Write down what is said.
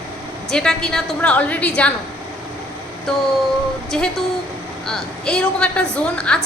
যেটা কিনা তোমরা অলরেডি জানো। তো যেহেতু এইরকম একটা জোন আছে।